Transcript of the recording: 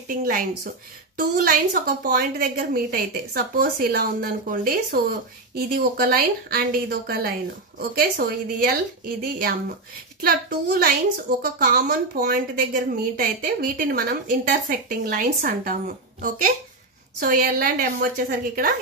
Lines, two lines ఒక point దగ్గర meet అయితే, సపోజ్ ఇలా ఉందనుకోండి. సో ఇది ఒక లైన్ అండ్ ఇది ఒక line. Okay, so ఇది ఎల్, ఇది ఎం. ఇట్లా టూ లైన్స్ ఒక కామన్ పాయింట్ దగ్గర మీట్ అయితే వీటిని మనం ఇంటర్సెక్టింగ్ లైన్స్ అంటాము. Okay, so L and M వచ్చేసరికి ఇక్కడ.